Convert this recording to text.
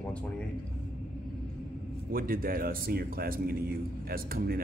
128. What did that senior class mean to you as coming in?